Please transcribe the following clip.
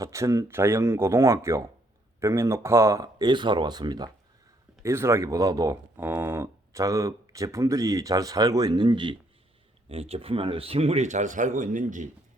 사천 자연고등학교 벽면 녹화 AS하러 왔습니다. AS라기보다도 작업 제품들이 잘 살고 있는지, 제품이 아니고 식물이 잘 살고 있는지.